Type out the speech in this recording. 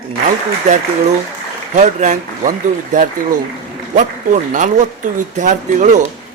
4 ವಿದ್ಯಾರ್ಥಿಗಳು, third rank 1 ವಿದ್ಯಾರ್ಥಿಗಳು, ಒಟ್ಟು 40 ವಿದ್ಯಾರ್ಥಿಗಳು.